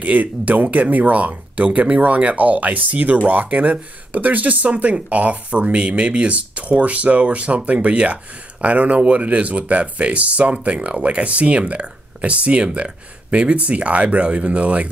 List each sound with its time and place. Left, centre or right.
0.0 s speech: right